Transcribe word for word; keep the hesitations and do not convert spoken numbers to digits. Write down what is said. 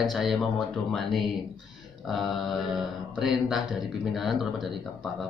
Saya memedomani eh, perintah dari pimpinan, terutama dari Pak.